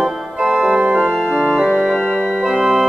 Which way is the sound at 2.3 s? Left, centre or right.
Centre.